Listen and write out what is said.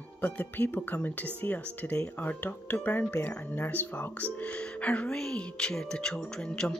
But the people coming to see us today are Dr. Brown Bear and Nurse Fox. Hooray! Cheered the children, jumping.